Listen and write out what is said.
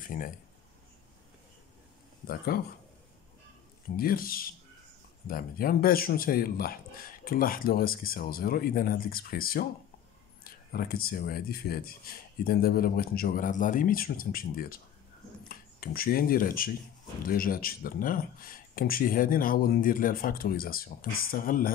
هنايا، d'accord؟ ندير العملية. من بعد شنو تاهي نلاحظ؟ كنلاحظ le reste كيساوي zéro. إذا هاد l'expression راه كتساوي هادي في هادي. إذا دابا الا بغيت نجاوب على هاد la limite، شنو تنمشي ندير؟ كنمشي ندير هادشي، déjà هادشي درناه. كنمشي هادي نعاود ندير ليها ال factorisation، كنستغل.